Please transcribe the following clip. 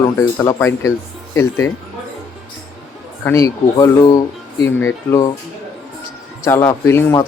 ఉంటాయి తల పైనకి వెళ్తే. కానీ ఈ గుహలు, ఈ మెట్లు చాలా ఫీలింగ్ మాత్రం.